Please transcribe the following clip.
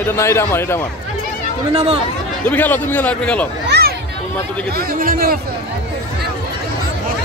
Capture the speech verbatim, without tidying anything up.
এটা না, এটা আমার, এটা আমার। তুমি নামো, তুমি খেলো, তুমি খেলো, একটু খেলো। তুমি মাত্র দিকে তুমি নামো।